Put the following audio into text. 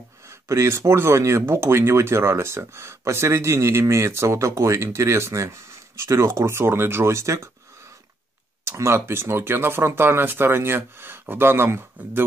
При использовании буквы не вытирались. Посередине имеется вот такой интересный четырехкурсорный джойстик. Надпись Nokia на фронтальной стороне. В данном